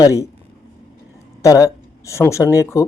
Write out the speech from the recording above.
নারী তারা সংসার নিয়ে খুব।